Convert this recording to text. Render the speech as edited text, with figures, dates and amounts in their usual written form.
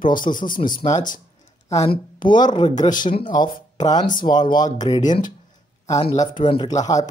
Prosthesis mismatch and poor regression of transvalvar gradient and left ventricular